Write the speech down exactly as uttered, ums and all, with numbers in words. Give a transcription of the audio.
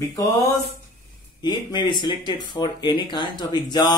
Because it may be selected for any kind of exam.